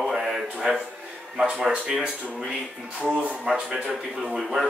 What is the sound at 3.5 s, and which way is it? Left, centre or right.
Speech, centre.